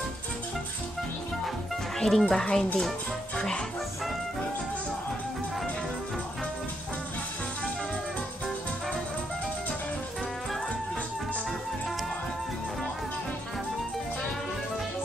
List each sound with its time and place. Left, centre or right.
2.0 s speech: centre